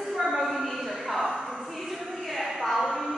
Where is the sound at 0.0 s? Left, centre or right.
Centre.